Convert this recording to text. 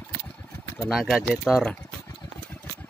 Tenaga jetor.